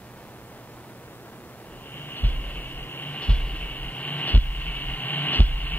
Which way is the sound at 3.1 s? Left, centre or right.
Left.